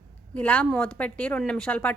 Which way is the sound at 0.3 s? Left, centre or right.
Centre.